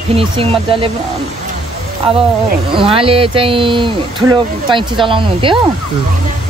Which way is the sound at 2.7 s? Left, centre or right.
Centre.